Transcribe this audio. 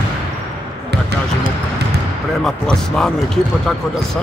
da kažemo, prema plasmanu ekipa, tako da